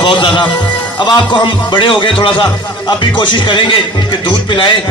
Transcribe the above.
बहुत ज्यादा। अब आपको हम बड़े हो गए थोड़ा सा, अब भी कोशिश करेंगे कि दूध पिलाएं।